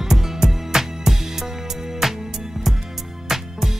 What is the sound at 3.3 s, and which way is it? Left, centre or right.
Music, centre.